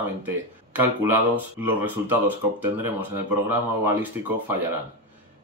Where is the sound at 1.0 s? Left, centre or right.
Centre.